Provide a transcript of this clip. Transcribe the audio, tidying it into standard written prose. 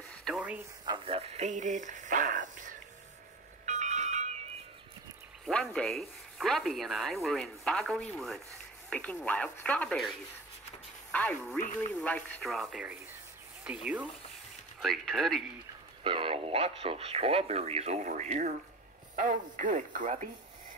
Story of the Faded Fobs. One day, Grubby and I were in Boggly Woods picking wild strawberries. I really like strawberries. Do you? Hey, Teddy, there are lots of strawberries over here. Oh, good, Grubby.